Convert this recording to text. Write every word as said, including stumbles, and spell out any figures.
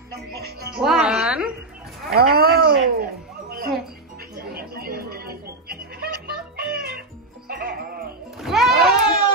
One. Oh. Yay!